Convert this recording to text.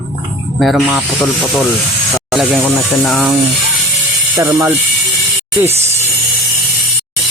Meron mga putol-putol. So, lagyan ko na siya ng thermal paste.